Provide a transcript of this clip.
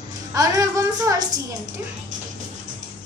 Ahora nos vamos al siguiente.